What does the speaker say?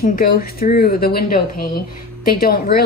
Can go through the window pane. They don't really.